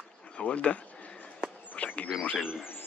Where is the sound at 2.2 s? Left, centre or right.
Left.